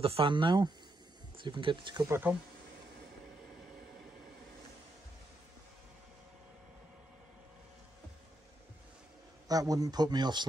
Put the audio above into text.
The fan now, see if we can get it to come back on. That wouldn't put me off.